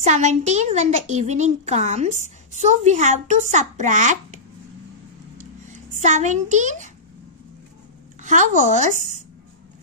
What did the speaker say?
17 when the evening comes. So we have to subtract 17 hours.